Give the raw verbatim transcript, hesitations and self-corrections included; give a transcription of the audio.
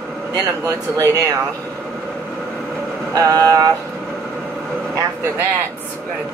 Then I'm going to lay down. Uh, after that, we're gonna